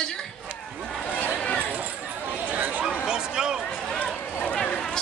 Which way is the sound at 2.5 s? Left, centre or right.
Right.